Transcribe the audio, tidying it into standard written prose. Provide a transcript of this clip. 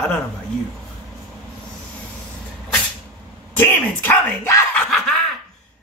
I don't know about you. Demons coming!